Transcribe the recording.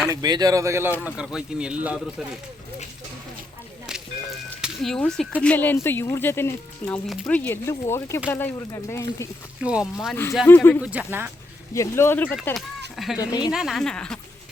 ನನಗೆ ಬೇಜಾರಾದಾಗೆಲ್ಲ ಅವ್ರನ್ನ ಕರ್ಕೊಯ್ತೀನಿ ಎಲ್ಲಾದರೂ ಸರಿ. ಇವ್ರು ಸಿಕ್ಕಿದ್ಮೇಲೆ ಅಂತೂ ಇವ್ರ ಜೊತೆನೆ ನಾವಿಬ್ರು ಎಲ್ಲೂ ಹೋಗಕ್ಕೆ ಬಿಡಲ್ಲ. ಇವ್ರ ಗಂಡ ಹೆಂಡತಿ. ಓ ಅಮ್ಮ, ನಿಜ ಅನ್ಕೋಬೇಕು ಜನ. ಎಲ್ಲೋದ್ರೂ ಬರ್ತಾರೆ. ನೀನಾ ನಾನಾ?